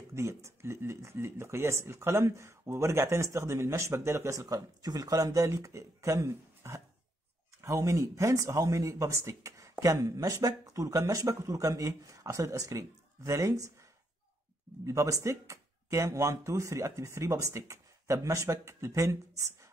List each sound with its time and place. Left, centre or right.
0.1 s speech: right
14.9 s speech: right